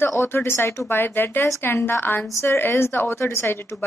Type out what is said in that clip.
The author decide to buy that desk? And the answer is the author decided to buy.